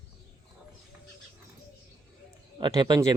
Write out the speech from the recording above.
અઠે પંચે.